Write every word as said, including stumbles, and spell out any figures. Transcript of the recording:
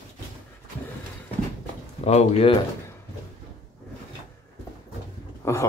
Oh yeah. Oh.